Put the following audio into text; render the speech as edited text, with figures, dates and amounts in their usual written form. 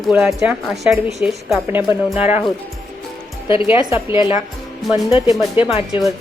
गुळाच्या आषाढ विशेष कापण्या बनवणार आहोत. तर गॅस आपल्याला मंद ते मध्यम आचेवर.